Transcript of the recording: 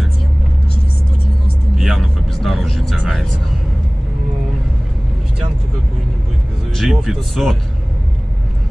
Явно по бездорожью тягается. Ну, нефтянку какую-нибудь, газовиков. G500.